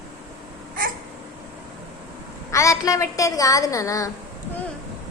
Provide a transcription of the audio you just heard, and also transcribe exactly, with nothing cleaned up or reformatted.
అది అట్లా పెట్టేది కాదు నాన్న.